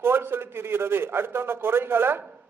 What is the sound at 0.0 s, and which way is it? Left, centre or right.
Speech, right.